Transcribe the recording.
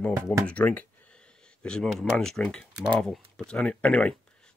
More of a woman's drink. This is more of a man's drink, Marvel. But anyway,